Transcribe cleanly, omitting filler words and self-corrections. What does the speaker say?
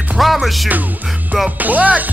Promise you, the Black